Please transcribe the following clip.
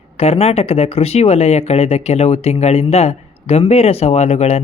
ಕರ್ನಾಟಕದ ಕೃಷಿ ವಲಯ ಕಳೆದ ಕೆಲವು ತಿಂಗಳಿಂದ ಗಂಭೀರ ಸವಾಲುಗಳ.